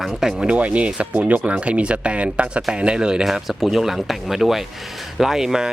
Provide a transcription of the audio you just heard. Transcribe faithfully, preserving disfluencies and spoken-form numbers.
ลังแต่งมาด้วยนี่ Spoon ยกหลังใครมี stand ตั้ง stand ได้เลยนะครับ Spoon ยกหลังแต่งมาด้วย ไล่มา